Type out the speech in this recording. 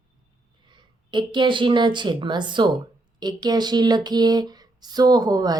81ના છેદમાં 100. 81 લખીએ, 100 હોવા.